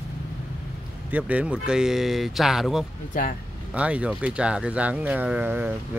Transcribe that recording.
Tiếp đến một cây trà đúng không? Cây trà. Đấy, rồi cây trà cái dáng.